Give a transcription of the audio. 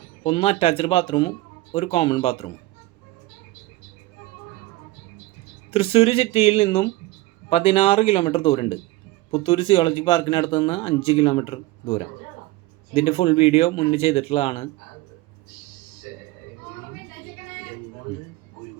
ഒന്ന് അറ്റാച്ച്ഡ് ബാത്റൂമും ഒരു കോമൺ ബാത്റൂമും. തൃശ്ശൂർ സിറ്റിയിൽ നിന്നും 16 കിലോമീറ്റർ ദൂരമുണ്ട്. പുത്തൂർ സുവോളജി പാർക്കിനടുത്ത് നിന്ന് 5 കിലോമീറ്റർ ദൂരം. ഇതിന്റെ ഫുൾ വീഡിയോ മുന്നേ ചെയ്തിട്ടുള്ളതാണ്.